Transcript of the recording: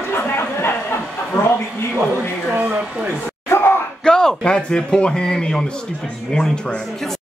For all the Eagle haters. Come on! Go! That's it. Pull a hammy on the stupid warning track.